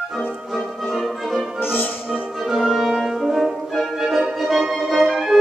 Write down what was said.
(no speech)